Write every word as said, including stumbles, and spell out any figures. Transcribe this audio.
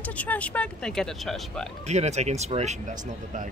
A trash bag, they get a trash bag. If you're gonna take inspiration, that's not the bag.